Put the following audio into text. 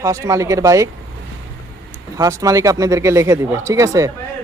First মালিকের bike, first মালিক আপনাদেরকে লিখে দিবে, ঠিক আছে।